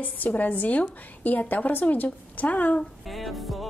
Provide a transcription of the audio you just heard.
Brasil e até o próximo vídeo. Tchau!